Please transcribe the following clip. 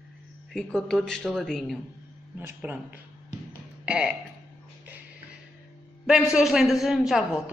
Ficou todo estaladinho. Mas pronto. É. Bem, pessoas lindas, a gente já volta.